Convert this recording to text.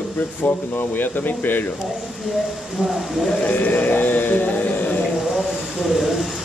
Eu perco foco não, a mulher também perde, ó.